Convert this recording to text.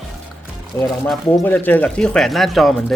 เปิดออกมาปุ๊บก็จะเจอกับที่แขวนหน้าจอเหมือนเดิม